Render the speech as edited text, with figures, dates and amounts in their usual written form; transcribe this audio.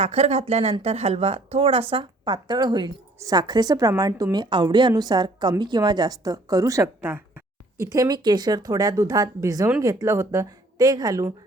साखर घातल्यानंतर हलवा थोडासा पातळ होईल. साखरेचं प्रमाण तुम्ही आवडीनुसार कमी किंवा जास्त करू शकता. इथे मी केशर थोड्या दुधात भिजवून घेतलं होतं, ते घालून.